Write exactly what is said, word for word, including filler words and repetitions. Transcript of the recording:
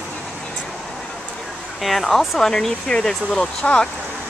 And also underneath here there's a little chalk.